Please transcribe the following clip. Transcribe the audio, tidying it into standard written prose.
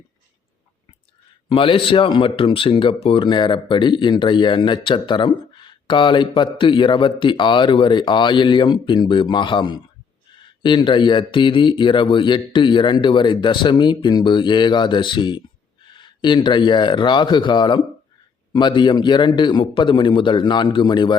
Malaysia மற்றும் Singapore நேரப்படி இன்றைய நட்சத்திரம் காலை 10:26 வரை ஆயில்யம், பின்பு மகம். இன்றைய திதி இரவு 8:02 வரை தசமி, பின்பு ஏகாதசி. இன்றைய ராகு காலம் மதியம் 2:30 மணி முதல் 4 மணி வரை.